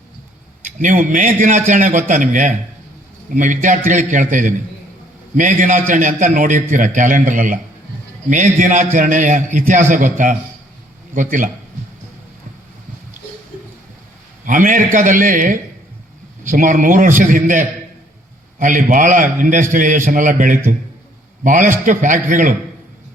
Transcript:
ನೀವು ಮೇ ದಿನಾಚರಣೆ ಗೊತ್ತಾ ನಿಮಗೆ? ನಮ್ಮ ವಿದ್ಯಾರ್ಥಿಗಳಿಗೆ ಕೇಳ್ತಾ ಇದ್ದೀನಿ. ಮೇ ದಿನಾಚರಣೆ ಅಂತ ನೋಡಿರ್ತೀರ ಕ್ಯಾಲೆಂಡರ್ಲೆಲ್ಲ. ಮೇ ದಿನಾಚರಣೆಯ ಇತಿಹಾಸ ಗೊತ್ತಾ? ಗೊತ್ತಿಲ್ಲ. ಅಮೇರಿಕಾದಲ್ಲಿ ಸುಮಾರು 100 ವರ್ಷದ ಹಿಂದೆ ಅಲ್ಲಿ ಭಾಳ ಇಂಡಸ್ಟ್ರಿಯಲೈಸೇಷನ್ ಎಲ್ಲ ಬೆಳೀತು, ಭಾಳಷ್ಟು ಫ್ಯಾಕ್ಟ್ರಿಗಳು.